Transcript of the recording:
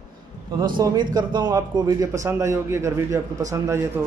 तो दोस्तों उम्मीद करता हूँ आपको वीडियो पसंद आई होगी। अगर वीडियो आपको पसंद आई है तो।